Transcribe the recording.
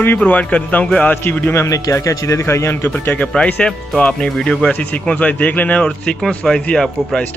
भी प्रोवाइड कर देता हूँ कि आज की वीडियो में हमने क्या क्या चीज़ें दिखाई हैं, उनके ऊपर क्या क्या प्राइस है। तो आपने वीडियो को ऐसी सीक्वेंस वाइज देख लेना है और सीक्वेंस वाइज ही आपको प्राइस।